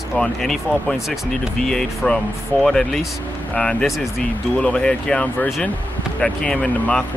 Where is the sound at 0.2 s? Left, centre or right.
Centre.